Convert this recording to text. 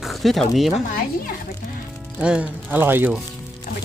ซื้อแถวนี้มั้ง ไม้เนี่ยไปจ้า เออ อร่อยอยู่